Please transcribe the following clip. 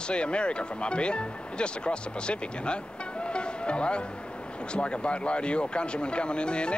See America from up here. You're just across the Pacific, you know. Hello. Looks like a boatload of your countrymen coming in there now.